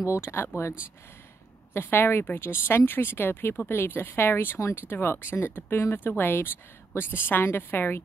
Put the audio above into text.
Water upwards. The fairy bridges. Centuries ago, people believed that fairies haunted the rocks and that the boom of the waves was the sound of fairy.